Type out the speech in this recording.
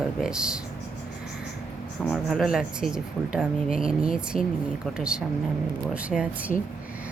বেশ আমার ভালো লাগছে যে ফুলটা আমি ভেঙে নিয়েছি, নিয়ে কোর্টের সামনে আমি বসে আছি।